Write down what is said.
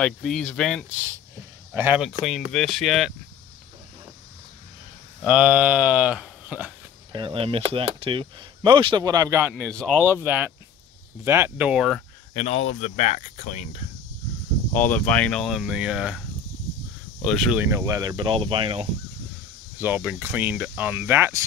Like these vents, I haven't cleaned this yet. Apparently I missed that too. Most of what I've gotten is all of that, that door, and all of the back cleaned. All the vinyl and the, well, there's really no leather, but all the vinyl has all been cleaned on that.